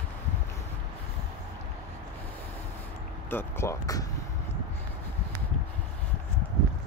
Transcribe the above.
That clock.